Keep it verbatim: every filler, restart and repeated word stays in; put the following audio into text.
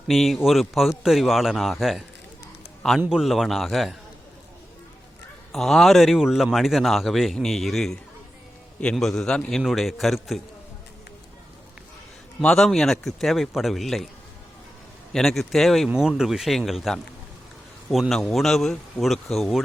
நீ ஒரு பகுத்தறிவாளனாக, அன்புள்ளவனாக, ஆறறிவுள்ள மனிதனாகவே நீ இரு என்பதுதான் என்னுடைய கருத்து. மதம் எனக்கு தேவைப்படவில்லை. எனக்கு தேவை மூன்று விஷயங்கள்தான். உண்ண உணவு, உடுக்க உடை.